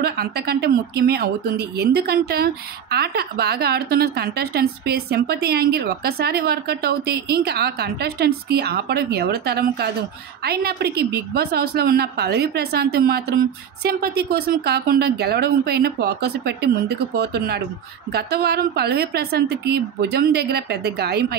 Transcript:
అంతకంటే ముఖ్యమే అవుతుంది. ఎందుకంటే ఆట బాగా ఆడుతున్న కంటెస్టెంట్స్పై సింపతి యాంగిల్ ఒక్కసారి వర్కౌట్ అవుతే ఇంకా ఆ కంటెస్టెంట్స్కి ఆపడం ఎవరి తరం కాదు. అయినప్పటికీ బిగ్ బాస్ హౌస్లో ఉన్న పల్లవి ప్రశాంత్ మాత్రం సింపతి కోసం కాకుండా గెలవడం పైన ఫోకస్ పెట్టి ముందుకు పోతున్నాడు. గత వారం పల్లవి ప్రశాంత్కి భుజం దగ్గర పెద్ద గాయం.